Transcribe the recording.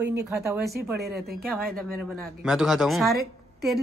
कोई नहीं खाता, वैसे ही पड़े रहते हैं, क्या फायदा मैंने बना के। मैं तो खाता हूँ। सारे। तेरे।